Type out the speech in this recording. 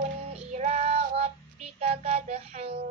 Ila rabbika kadhan.